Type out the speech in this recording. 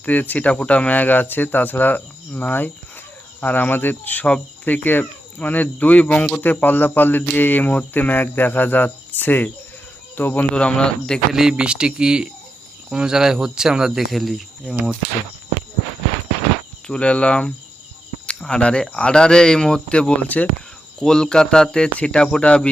ছিটাফোটা মেঘ আছে, তাছাড়া নাই। আর আমাদের সব থেকে মানে দুই বঙ্গতে পাল্লা পাল্লি দিয়ে এই মুহূর্তে মেঘ দেখা যাচ্ছে। তো বন্ধুরা, আমরা দেখে নিই বৃষ্টি কি কোনো জায়গায় হচ্ছে, আমরা দেখে নিই। এই মুহূর্তে চলে এলাম আডারে। আডারে এই মুহূর্তে বলছে কলকাতাতে ছিটাফোটা।